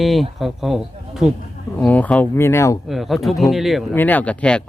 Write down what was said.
เขาทุบ โอ้ เขามีแนว เออ เขาทุบหมู่นี้เรียบ มีแนวกระแทก